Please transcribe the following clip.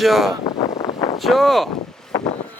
Joe.